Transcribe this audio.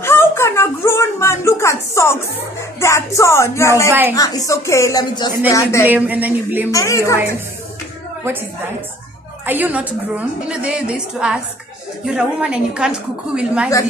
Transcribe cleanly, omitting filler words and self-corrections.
How can a grown man look at socks? They are torn. You're like, it's okay, let me just And then you blame your wife. What is that? Are you not grown? You know, they used to ask, you're a woman and you can't cook, who will marry?